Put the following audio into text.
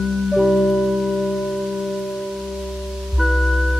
(no speech)